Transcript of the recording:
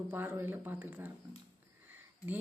பார்வையில் பார்த்துட்டு தான் இருக்காங்க.